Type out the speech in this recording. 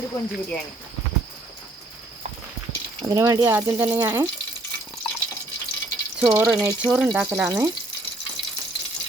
കൊഞ്ച് ബിരിയാണി. അതിനുവേണ്ടി ആദ്യം തന്നെ ഞാൻ നെയ്ച്ചോറ് ഉണ്ടാക്കലാണ്.